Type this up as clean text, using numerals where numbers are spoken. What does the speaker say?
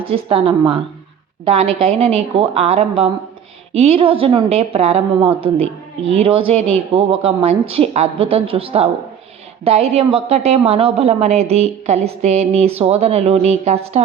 ఆలోచిస్తానమ్మా. దానికైనా నీకు ఆరంభం ఈ రోజు నుండే ప్రారంభమవుతుంది. ఈరోజే నీకు ఒక మంచి అద్భుతం చూస్తావు. ధైర్యం ఒక్కటే మనోబలం అనేది కలిస్తే నీ శోధనలు, నీ కష్టాలు.